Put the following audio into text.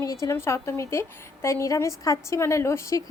গেছিলাম সপ্তমীতে, তাই নিরামিষ খাচ্ছি, মানে লস্যি।